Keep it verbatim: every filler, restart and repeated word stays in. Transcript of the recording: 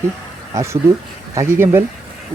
আর শুধু খাকি ক্যাম্বেল।